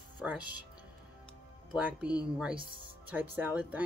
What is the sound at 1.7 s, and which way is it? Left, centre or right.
Speech, centre.